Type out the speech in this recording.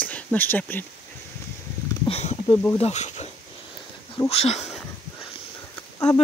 Нащеплені. О, аби Бог дав, щоб груша. Аби.